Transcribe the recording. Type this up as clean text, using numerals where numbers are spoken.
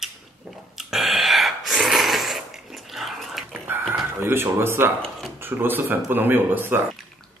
找一个小螺蛳啊，吃螺蛳粉不能没有螺蛳啊。